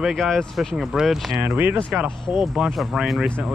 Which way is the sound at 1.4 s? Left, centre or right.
Right.